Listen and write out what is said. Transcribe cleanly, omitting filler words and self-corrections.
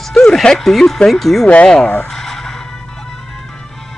Who the heck do you think you are?